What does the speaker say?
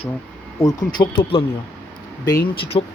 Uykum çok toplanıyor. Beyin içi çok.